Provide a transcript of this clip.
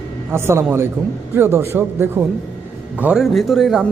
আসসালামু আলাইকুম প্রিয় দর্শক, দেখুন ঘরের ভিতরেই রান্না।